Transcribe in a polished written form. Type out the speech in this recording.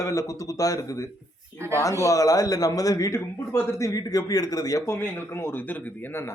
வெள்ளை குத்து குத்தா இருக்குது. இது வாங்குவாங்களா இல்ல நம்ம தான் வீட்டுக்கு மும்பிட்டு பாத்திரத்தையும் வீட்டுக்கு எப்படி எடுக்கிறது? எப்பவுமே எங்களுக்குன்னு ஒரு இது இருக்குது. என்னன்னா.